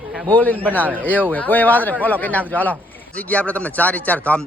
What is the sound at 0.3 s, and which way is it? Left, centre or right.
Speech, centre.